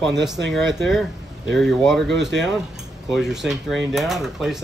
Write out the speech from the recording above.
On this thing right there, there your water goes down. Close your sink drain down, replace